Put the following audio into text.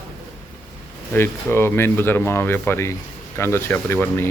એક મેઇન બજારમાં વેપારી કાંગસિયા પરિવારની.